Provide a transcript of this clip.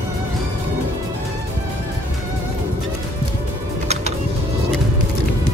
(no speech)